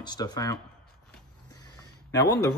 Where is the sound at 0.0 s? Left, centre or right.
Centre.